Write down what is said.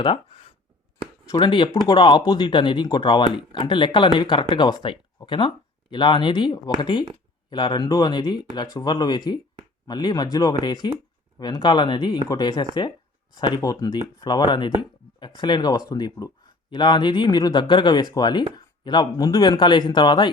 కదా. చూడండి, ఎప్పుడు కూడా ఆపోజిట్ అనేది ఇంకోటి రావాలి, అంటే లెక్కలు అనేవి కరెక్ట్గా వస్తాయి. ఓకేనా? ఇలా అనేది ఒకటి, ఇలా రెండు అనేది ఇలా చివర్లో వేసి మళ్ళీ మధ్యలో ఒకటి వేసి వెనకాల అనేది ఇంకోటి వేసేస్తే సరిపోతుంది. ఫ్లవర్ అనేది ఎక్సలెంట్గా వస్తుంది. ఇప్పుడు ఇలా అనేది మీరు దగ్గరగా వేసుకోవాలి. ఇలా ముందు వెనకాల వేసిన తర్వాత.